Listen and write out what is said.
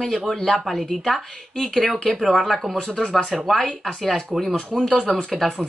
Me llegó la paletita y creo que probarla con vosotros va a ser guay, así la descubrimos juntos, vemos qué tal funciona.